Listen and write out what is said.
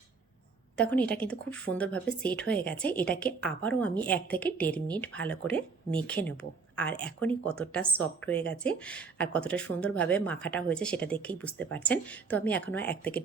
তখন এটা কিন্তু খুব সুন্দরভাবে সেট হয়ে গেছে। এটাকে আবারও আমি 1 থেকে 1.5 মিনিট ভালো করে মেখে নেব। আর এখনই কতটা সফট হয়ে গেছে আর কতটা সুন্দরভাবে মাখাটা হয়েছে সেটা দেখেই বুঝতে পারছেন। তো আমি এখনও 1 থেকে